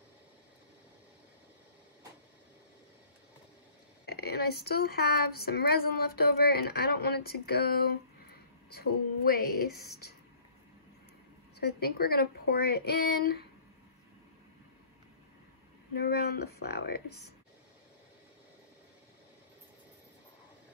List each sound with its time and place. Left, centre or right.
4.0 s speech: left
11.6 s speech: left
15.9 s speech: left